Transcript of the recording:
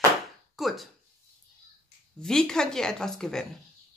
Gut. Wie könnt ihr etwas gewinnen?